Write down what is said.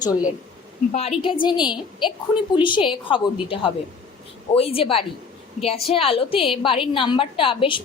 চললেন। বাড়িটা জেনে এক্ষুনি পুলিশে খবর দিতে হবে। ওই যে বাড়ি, গ্যাসের আলোতে বাড়ির নাম্বারটা বেশ।